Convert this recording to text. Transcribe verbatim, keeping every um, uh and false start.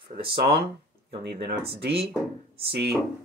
For the song, you'll need the notes D, C,